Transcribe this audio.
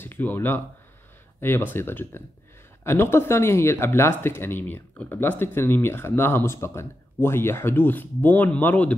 MCQ أو لا، هي بسيطة جدا. النقطة الثانية هي ال aplastic anemia. وال aplastic anemia أخذناها مسبقا، وهي حدوث bone marrow.